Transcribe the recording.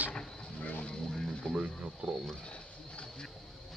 យូរនឹងប៉ូលីសអាក្រក់លេ។